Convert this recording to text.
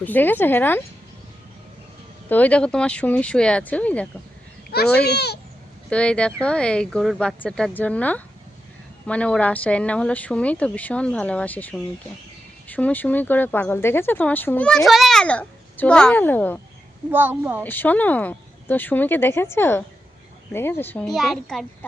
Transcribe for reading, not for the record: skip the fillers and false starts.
দেখেছো হেরান? তো ওই দেখো তোমার সুমি শুয়ে আছে, ওই দেখো। তো এই দেখো এই গরুর বাচ্চাটার জন্য মানে ওর আশা, এর নাম হলো সুমি, তো ভীষণ ভালোবাসে সুমিকে, সুমি সুমি করে পাগল। দেখেছো তোমার সুমিকে? চলে গেল, চলে গেল। শোনো তো সুমিকে দেখেছো? দেখেছো সুমিকে?